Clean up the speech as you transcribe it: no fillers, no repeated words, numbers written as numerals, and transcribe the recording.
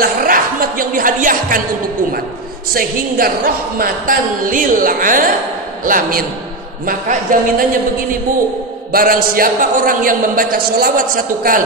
Rahmat yang dihadiahkan untuk umat, sehingga rahmatan lil alamin. Maka jaminannya begini, Bu, barang siapa orang yang membaca sholawat satu kali.